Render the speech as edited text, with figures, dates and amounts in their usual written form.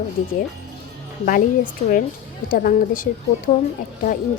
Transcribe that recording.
দিকে বালি রেস্টুরেন্ট। এটা বাংলাদেশের প্রথম একটা।